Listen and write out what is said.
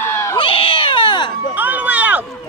Yeah! All the way out.